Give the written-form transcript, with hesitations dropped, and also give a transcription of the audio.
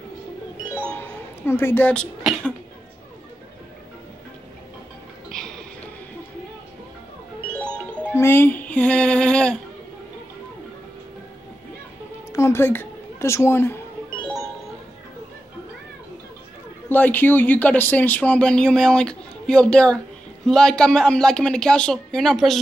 I'm gonna pick that. Me? Yeah. I'm gonna pick this one. Like you got the same strong and you, man. Like you up there. Like I'm in the castle. You're not president.